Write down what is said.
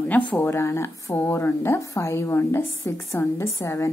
4 ആണ്. 4 ഉണ്ട്, 5 ഉണ്ട്, 6 ഉണ്ട്, 7.